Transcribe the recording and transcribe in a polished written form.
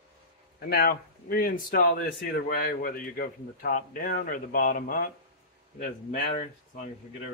And now we install this either way, whether you go from the top down or the bottom up. It doesn't matter as long as we get